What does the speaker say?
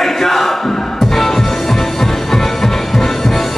Wake up!